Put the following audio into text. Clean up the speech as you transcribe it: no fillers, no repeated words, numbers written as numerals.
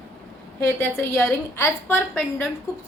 हे त्याचे earring as per pendant खूप.